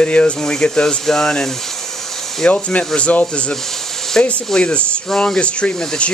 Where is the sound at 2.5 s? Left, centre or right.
Left.